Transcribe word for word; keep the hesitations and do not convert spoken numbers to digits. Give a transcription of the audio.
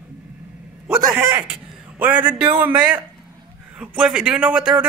What the heck? What are they doing, man? Whiffy, do you know what they're doing?